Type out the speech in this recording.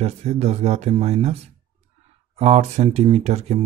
से 10 घाते -8 सेंटीमीटर के।